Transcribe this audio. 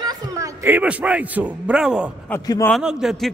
Nosim majicu. Imaš majicu, bravo. A kimono, gde ti je